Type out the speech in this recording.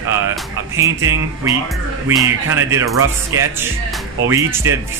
A painting. We kind of did a rough sketch. Well, we each did.